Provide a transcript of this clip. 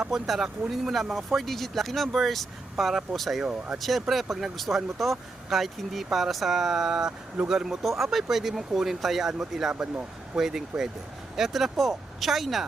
Hapon, tara, kunin mo na ang mga 4-digit lucky numbers para po sa'yo. At syempre, pag nagustuhan mo to, kahit hindi para sa lugar mo to, abay pwede mong kunin, tayaan mo at ilaban mo. Pwedeng pwede. Eto na po, China.